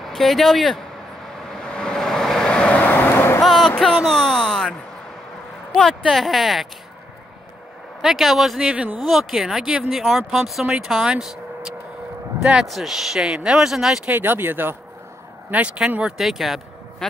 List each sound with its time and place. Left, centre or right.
0.0 s speech: centre
1.5 s vehicle: centre; by 3.4 s left
3.4 s a sound: centre
5.8 s speech: centre
8.0 s speech: centre
8.7 s speech: centre
9.0 s speech: centre
14.0 s speech: right
15.5 s speech: centre